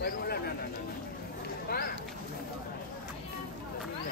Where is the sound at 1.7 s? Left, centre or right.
Left.